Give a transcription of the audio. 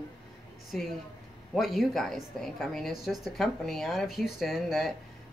See what you guys think. I mean, it's just a company out of Houston that